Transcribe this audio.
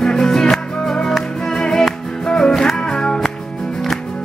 Let me see like oh, now.